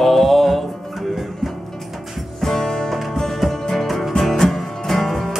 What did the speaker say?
Dolphins.